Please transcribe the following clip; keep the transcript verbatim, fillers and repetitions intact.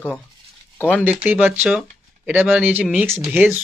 Corn দেখতেই পাচ্ছ, এটা আমরা নিয়েছি মিক্স ভেজ।